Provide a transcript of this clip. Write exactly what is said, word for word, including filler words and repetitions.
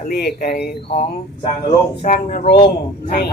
เลขไอ้ของ สร้างนรงค์ สร้างนรงค์ให้